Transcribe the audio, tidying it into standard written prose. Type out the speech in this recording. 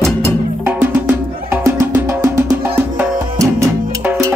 (no speech)